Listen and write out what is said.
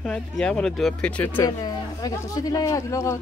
Yeah, I want to do a picture too. רגע, תושיטי לה יד, היא לא רואה.